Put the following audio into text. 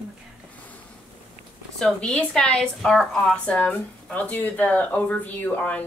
So these guys are awesome. I'll do the overview on